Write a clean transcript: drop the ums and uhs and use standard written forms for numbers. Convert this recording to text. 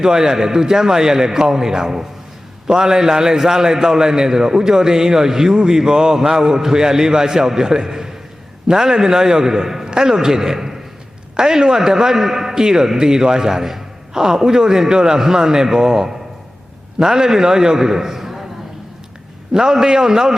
သွားရတယ်။ သူကျမ်းမာရေးလည်းကောင်းနေတာကို သွားလိုက်လာလိုက်စားလိုက်တောက်လိုက်နေဆိုတော့ ဥကျော်တင်ကြီးတော့ယူပြီပေါ့ ငါ့ကိုထွေရလေးပါးလျှောက်ပြောတယ်။ နားလည်းပြန်တော့ရောက်ကြတယ်။ အဲ့လိုဖြစ်တယ်။ အဲ့လိုကတပတ်ပြီးတော့တည်သွားကြတယ်။ ဟာ ဥကျော်တင်ပြောတာမှန်တယ်ပေါ့။ နားလည်းပြန်တော့ရောက်ကြတယ်။ နောက်တယောက်နောက်